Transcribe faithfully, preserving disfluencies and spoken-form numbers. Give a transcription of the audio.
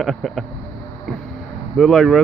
They're like.